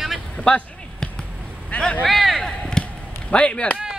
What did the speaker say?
Lepas. Baik, biar.